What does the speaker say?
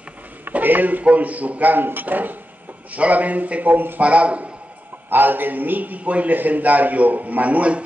Él con su canto, solamente comparable al del mítico y legendario Manuel.